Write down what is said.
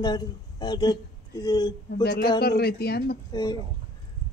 Andarla correteando.